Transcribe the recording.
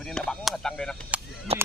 Ini na bang tang de na.